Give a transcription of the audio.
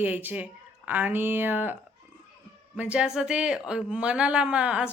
यायचे आणि म्हणजे असं ते मनाला.